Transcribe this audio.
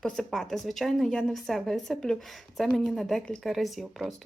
Посипати. Звичайно, я не все висиплю, це мені на декілька разів просто.